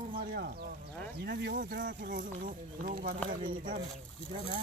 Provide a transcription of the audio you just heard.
मारेआ। इ'नें बी ओह् उद्धरा रोक बंद करी लेई, इद्धरा में।